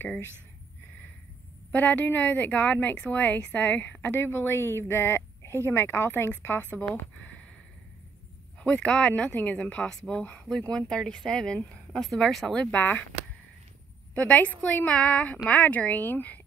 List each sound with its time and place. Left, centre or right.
1.7 s a woman's voice: left
8.5 s a woman's voice: centre
9.8 s speech: centre
10.1 s a woman's voice: left
10.5 s speech: centre
12.7 s a woman's voice: left
14.1 s a woman's voice: left